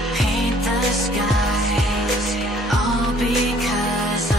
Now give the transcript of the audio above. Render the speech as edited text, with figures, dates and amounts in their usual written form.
Paint the skies, all because.